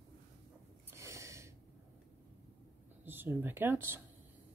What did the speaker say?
Zoom back out.